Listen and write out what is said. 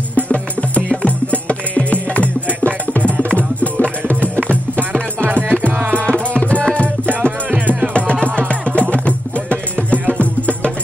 බර බර ගා හොඳ.